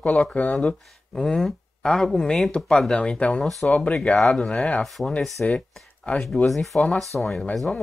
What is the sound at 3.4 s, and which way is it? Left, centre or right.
Speech, centre.